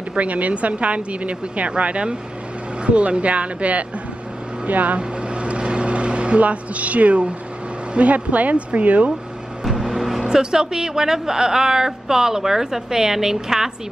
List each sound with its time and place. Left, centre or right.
0.1 s speech: right
4.6 s speech: right
4.9 s vehicle: right
6.4 s speech: right
9.8 s vehicle: centre
10.2 s a woman's voice: right